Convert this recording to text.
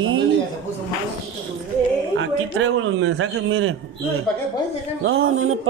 Aquí traigo los mensajes, mire. ¿Para qué pues? No, no, no.